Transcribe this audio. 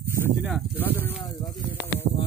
చిన్న.